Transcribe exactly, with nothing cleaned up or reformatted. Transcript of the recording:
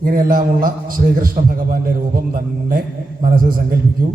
ഇങ്ങനെയെല്ലാമുള്ള ശ്രീകൃഷ്ണ ഭഗവാന്റെ രൂപം തന്നെ മനസ്സിൽ സങ്കല്പിക്കൂ.